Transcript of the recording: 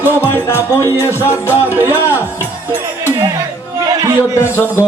ভাই নাম অইয়ে সাজ্জাদ, ইয়া। কি টেনশন।